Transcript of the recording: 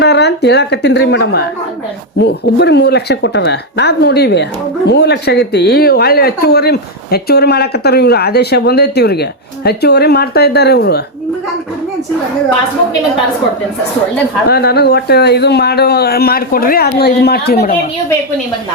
ಅಂತ ಹೇಳಕತ್ತೀನಿ ರೀ ಮೇಡಮ್. ಒಬ್ಬರಿಗೆ 3 ಲಕ್ಷ ಕೊಟ್ಟಾರ. ನಾತ್ ನೋಡೀವಿ, 3 ಲಕ್ಷ ಆಗೈತಿ. ಈ ಹೊಳ್ಳಿ ಹೆಚ್ಚುವರಿ ಹೆಚ್ಚುವರಿ ಮಾಡಾಕತ್ತಾರ ಇವ್ರು. ಆದೇಶ ಬಂದೈತಿ ಇವ್ರಿಗೆ, ಹೆಚ್ಚುವರಿ ಮಾಡ್ತಾ ಇದ್ದಾರೆ ಇವರು. ಪಾಸ್ಬುಕ್ ನಿಮಗೆ ತರಿಸ್ಕೊಡ್ತೇನೆ ಸರ್, ಒಳ್ಳೆ. ನನಗೆ ಒಟ್ಟು ಇದು ಮಾಡಿಕೊಡ್ರಿ, ಅದನ್ನ ಇದು ಮಾಡ್ತೀವಿ ಮೇಡಮ್. ನೀವು ಬೇಕು ನಿಮಗೆ.